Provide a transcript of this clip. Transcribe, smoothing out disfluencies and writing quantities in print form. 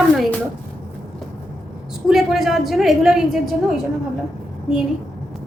নয় এগুলো, স্কুলে পরে যাওয়ার জন্য, রেগুলার ইউজের জন্য, ওই জন্য ভাবলাম নিয়ে নিই।